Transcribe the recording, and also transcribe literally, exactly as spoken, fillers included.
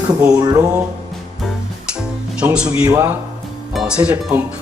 그 bowl로 정수기와 어, 세제 펌프.